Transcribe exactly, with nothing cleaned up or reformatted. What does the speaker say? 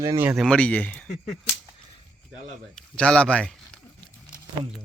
એની હાથે મળી જાય. ઝાલાભાઈ.